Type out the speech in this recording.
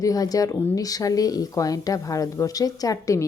2019 সালে এই কয়েনটা ভারতবর্ষের চারটে।